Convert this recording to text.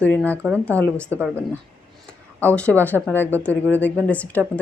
তৈরি না করেন তাহলে বুঝতে পারবেন না। অবশ্যই বাসা আপনারা একবার তৈরি করে দেখবেন। রেসিপিটা আপনাদের।